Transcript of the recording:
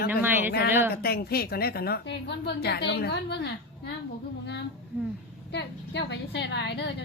น้ำไม้เด้อเด้อ ก็แต่งเพศก่อนได้ก่อนเนาะ แต่งก่อนเบิ่ง เจ้าแต่งก่อนเบิ่งอ่ะงามบ่คือบ่งาม เจ้าก็จะใส่ลายเด้อเจ้า